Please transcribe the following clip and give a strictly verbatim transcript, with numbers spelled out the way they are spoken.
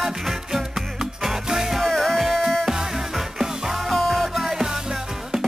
Return, return over yonder.